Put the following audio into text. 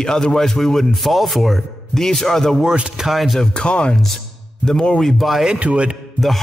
Otherwise we wouldn't fall for it. These are the worst kinds of cons. The more we buy into it, the